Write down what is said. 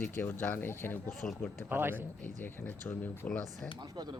কেউ যান এখানে গোসল করতে পারবেন। এই যে এখানে সুইমিং পুল আছে।